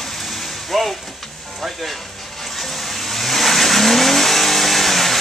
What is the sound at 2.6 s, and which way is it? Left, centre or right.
Vehicle, centre.